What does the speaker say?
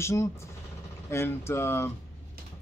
And